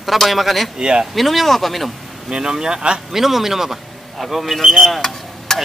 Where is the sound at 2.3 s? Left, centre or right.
Right.